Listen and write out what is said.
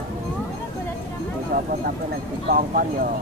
Wis apa tapi nek dikongkon ya.